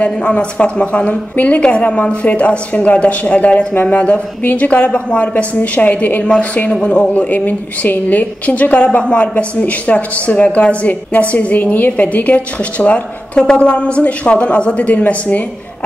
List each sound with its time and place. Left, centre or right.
0.0 s a woman's voice: left
7.0 s a woman's voice: left